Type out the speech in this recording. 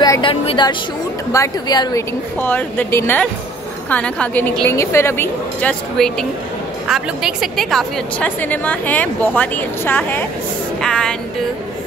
We are done with our shoot, but we are waiting for the dinner. खाना खा के निकलेंगे फिर, अभी जस्ट वेटिंग। आप लोग देख सकते हैं काफ़ी अच्छा सिनेमा है, बहुत ही अच्छा है। एंड।